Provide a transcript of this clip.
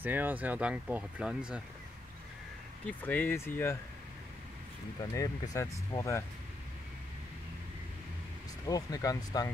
Sehr, sehr dankbare Pflanze. Die Freesie, die daneben gesetzt wurde, ist auch eine ganz dankbare.